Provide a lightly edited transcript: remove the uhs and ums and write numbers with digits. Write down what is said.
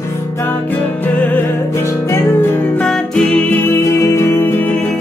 Da gehör ich immer dir.